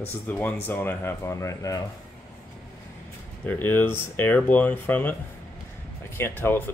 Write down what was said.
This is the one zone I have on right now. There is air blowing from it. I can't tell if